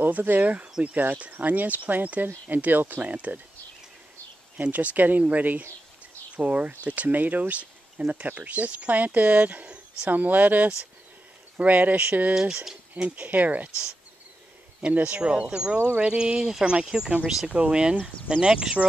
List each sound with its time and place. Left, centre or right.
0.0 s speech: right
3.0 s speech: right
4.6 s speech: right
15.0 s speech: right